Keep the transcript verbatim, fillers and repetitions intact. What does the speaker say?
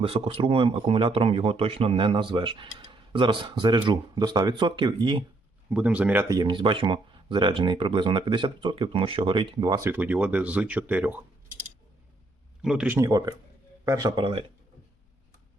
Високострумовим акумулятором його точно не назвеш. Зараз заряджу до ста відсотків і будемо заміряти ємність. Бачимо, заряджений приблизно на п'ятдесят відсотків, тому що горить два світлодіоди з чотирьох. Внутрішній опір. Перша паралель.